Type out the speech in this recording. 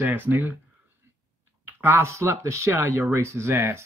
Ass nigga. I slap the shit out of your racist ass.